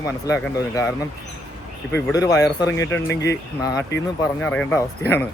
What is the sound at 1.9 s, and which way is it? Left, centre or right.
Speech, centre.